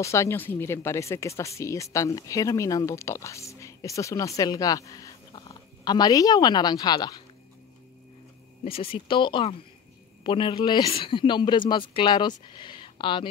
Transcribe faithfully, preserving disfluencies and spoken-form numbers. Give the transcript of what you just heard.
Dos años y miren, parece que estas sí están germinando todas. Esta es una acelga amarilla o anaranjada. Necesito um, ponerles nombres más claros a mis